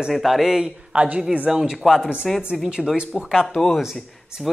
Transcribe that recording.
Apresentarei a divisão de 422 por 14. Se